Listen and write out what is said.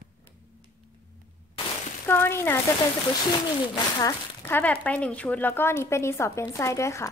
ก็นี่นะจะเป็นสกุชชี่มินินะคะค่ะแบบไป1ชุดแล้วก็นี้เป็นดินสอเป็นไส้ด้วยค่ะ